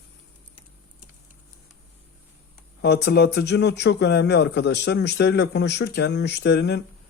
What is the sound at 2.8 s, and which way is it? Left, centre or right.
Speech, left.